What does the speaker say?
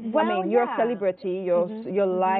I mean, you're a celebrity, your life.